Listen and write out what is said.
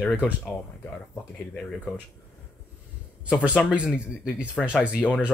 Area coach, oh my god, I fucking hated the area coach. So for some reason, these franchisee owners,